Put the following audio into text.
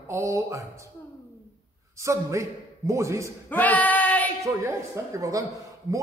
All out. Suddenly, Moses... Hooray! So yes, thank you, well done.